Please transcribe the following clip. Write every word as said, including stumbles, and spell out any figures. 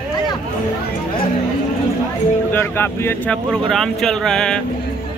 उधर काफी अच्छा प्रोग्राम चल रहा है।